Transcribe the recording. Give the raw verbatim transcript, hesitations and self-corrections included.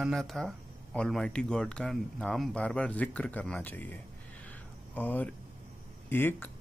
मानना था almighty God का नाम बार बार जिक्र करना चाहिए और एक।